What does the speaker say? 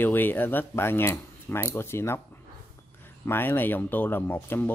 QI SS 3000, máy của Sinox. Máy này dòng tua là 1.4.